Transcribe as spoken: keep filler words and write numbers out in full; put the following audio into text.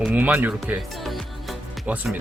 고무만 이렇게 왔습니다.